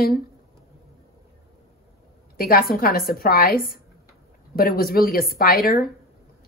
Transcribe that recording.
They got some kind of surprise, but it was really a spider.